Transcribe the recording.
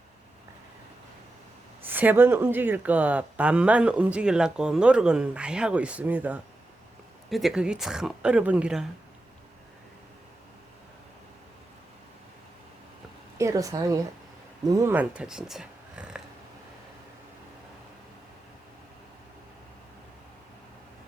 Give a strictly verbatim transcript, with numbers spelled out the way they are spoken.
세 번 움직일 거 반만 움직이려고 노력은 많이 하고 있습니다. 근데 그게 참 어려운 기라. 애로사항이 너무 많다 진짜.